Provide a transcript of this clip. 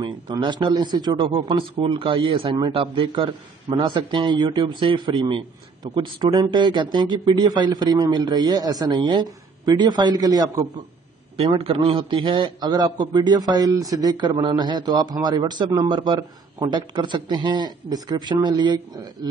तो National Institute of Open School का ये असाइनमेंट आप देखकर बना सकते हैं यूट्यूब से फ्री में। तो कुछ स्टूडेंट कहते हैं कि PDF file free में मिल रही है, ऐसा नहीं है। पीडीएफ फाइल के लिए आपको पेमेंट करनी होती है। अगर आपको पीडीएफ फाइल से देखकर बनाना है तो आप हमारे व्हाट्सएप नंबर पर कांटेक्ट कर सकते हैं। डिस्क्रिप्शन में लिए।